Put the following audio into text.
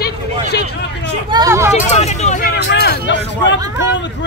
She trying to do a hit and run.